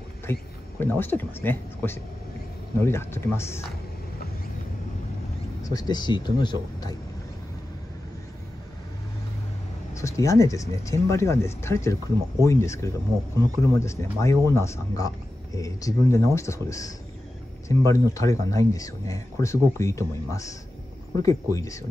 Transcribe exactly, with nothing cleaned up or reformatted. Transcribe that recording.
態。これ直しておきますね。少し糊で貼っときます。そしてシートの状態。そして屋根ですね。天張りがですね、垂れてる車多いんですけれども、この車ですね、前オーナーさんが、えー、自分で直したそうです。天張りの垂れがないんですよね。これすごくいいと思います。これ結構いいですよね。